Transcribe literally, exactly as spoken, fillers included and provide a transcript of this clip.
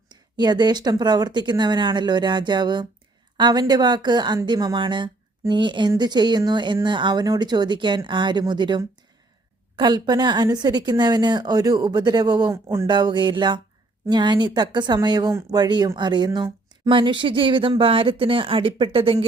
യഥേഷ്ടം പ്രവർത്തിക്കുന്നവനാണല്ലോ രാജാവ്. അവന്റെ വാക്ക് അന്തിമമാണ്. നീ എന്തു ചെയ്യുന്നു എന്ന് അവനോട് ചോദിക്കാൻ ആര് മുതിരും? കൽപ്പന അനുസരിക്കുന്നവന് ഒരു ഉപദ്രവവും ഉണ്ടാവുകയില്ല. ജ്ഞാനി തക്ക സമയവും വഴിയും അറിയുന്നു. മനുഷ്യജീവിതം ഭാരത്തിന് അടിപ്പെട്ടതെങ്കിലും.